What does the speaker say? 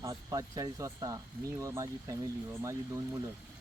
आज 5:40 वाजता मी व माझी फॅमिली व माझी दोन मुलं.